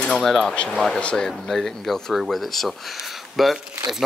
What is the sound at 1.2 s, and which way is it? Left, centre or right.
Speech, centre.